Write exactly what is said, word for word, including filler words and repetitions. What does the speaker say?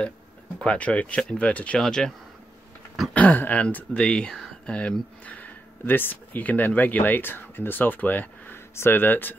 Quattro ch- inverter charger, and the um, this you can then regulate in the software so that.